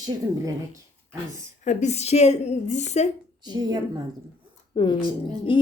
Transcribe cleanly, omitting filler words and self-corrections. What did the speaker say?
Pişirdim bilerek. Az. Ha, biz şey dizse Şey yapmadım. İyi.